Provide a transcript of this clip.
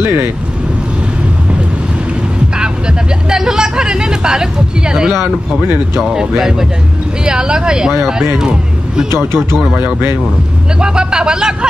เลย ป่าอุดแต่แต่นั่นละค่ะเนี่ยป่าแล้วกูขี้อะไร แต่เวลาพอไม่เนี่ยจอแบ อย่าละค่ะ มาอยากแบใช่ไหมจอโจโจมาอยากแบใช่ไหม นึกว่าป่าว่าละค่ะ。